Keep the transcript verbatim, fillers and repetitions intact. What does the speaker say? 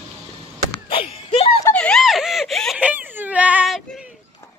He's mad.